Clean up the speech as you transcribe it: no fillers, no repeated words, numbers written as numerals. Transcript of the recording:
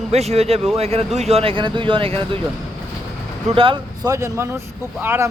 বেশি হয়ে যাবে। এখানে দুইজন, এখানে দুইজন, এখানে দুইজন, টোটাল ছয়জন মানুষ খুব আরাম।